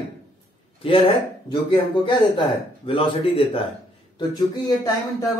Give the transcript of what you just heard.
Clear है, जो कि हमको क्या देता है, वेलोसिटी देता है। तो चूंकि ये टाइम इंटरवल।